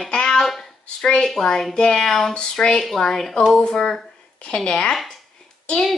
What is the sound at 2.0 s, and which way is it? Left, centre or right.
A woman's voice, centre.